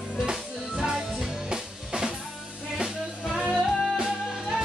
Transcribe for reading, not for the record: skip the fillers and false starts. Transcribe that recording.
This is I.